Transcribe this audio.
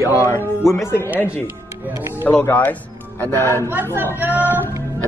We're missing Angie. Hello guys. And then What's up, y'all?